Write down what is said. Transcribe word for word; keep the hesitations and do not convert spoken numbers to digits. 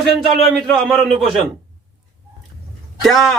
उपोषण चालू आहे मित्र, अमरण उपोषण. त्या.